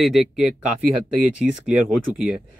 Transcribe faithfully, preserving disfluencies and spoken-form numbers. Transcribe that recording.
देख के काफ़ी हद तक ये चीज़ क्लियर हो चुकी है।